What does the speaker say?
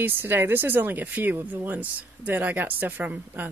Today. This is only a few of the ones that I got stuff from.